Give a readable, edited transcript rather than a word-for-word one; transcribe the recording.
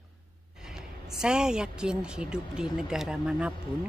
Saya yakin hidup di negara manapun,